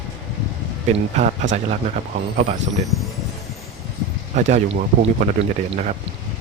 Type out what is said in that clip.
เป็นภาพพระฉายาลักษณ์นะครับของพระบาทสมเด็จ พระเจ้าอยู่หัวภูมิพลอดุลยเดชนะครับ